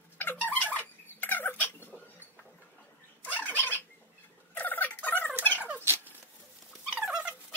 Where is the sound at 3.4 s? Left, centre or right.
Left.